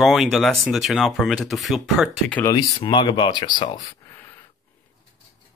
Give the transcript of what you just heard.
Drawing the lesson that you're now permitted to feel particularly smug about yourself.